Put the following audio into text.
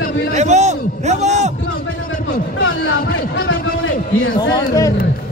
Rebo! Rebo! Rebound by number 4. Wala pa rin. Number 4 ulit. Yes, sir.